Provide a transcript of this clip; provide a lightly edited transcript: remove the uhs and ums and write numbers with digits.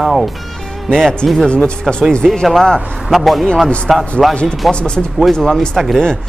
né? Ative as notificações, veja lá na bolinha lá do status, lá a gente posta bastante coisa lá no Instagram.